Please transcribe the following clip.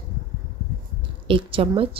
1 चम्मच।